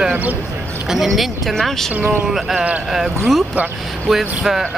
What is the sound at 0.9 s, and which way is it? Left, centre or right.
Speech, centre.